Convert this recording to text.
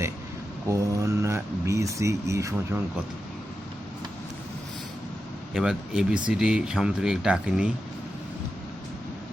কোণ বিসিই সমান সমান কত? এবার এবিসিডি সামান্তরিক একটা আঁকে নিই।